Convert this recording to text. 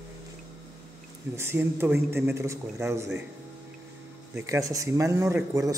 Los 120 metros cuadrados de casa, si mal no recuerdo,